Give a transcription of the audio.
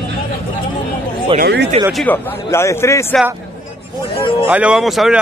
Bueno, ¿viste los chicos? La destreza. Ahí lo vamos a ver.